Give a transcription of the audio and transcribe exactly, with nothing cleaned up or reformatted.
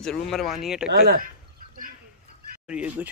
ज़रूर मरवानी है टक्कर। और ये कुछ।